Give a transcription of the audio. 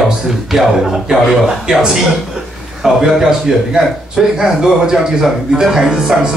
4、调5、调6、调7，好，不要掉7了。你看，所以你看很多人会这样介绍你，你再谈一次上色。